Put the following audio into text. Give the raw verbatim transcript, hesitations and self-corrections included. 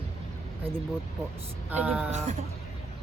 I debut po. Ah,